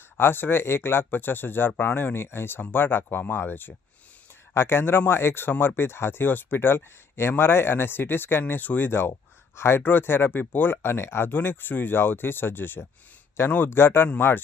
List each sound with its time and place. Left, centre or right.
0.2 s speech: left
8.6 s speech: left
8.9 s speech: left
9.8 s speech: left
10.8 s speech: left